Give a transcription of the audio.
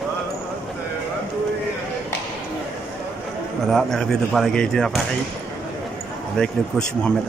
Voilà l'arrivée de Balla Gaye 2 à Paris avec le coach Mohamed.